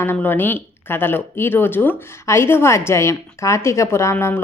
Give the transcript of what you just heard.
పురాణంలోని కథలు. ఈరోజు 5వ అధ్యాయం కార్తీక పురాణంలో.